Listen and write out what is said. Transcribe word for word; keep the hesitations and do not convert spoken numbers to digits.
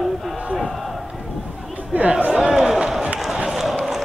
Jest!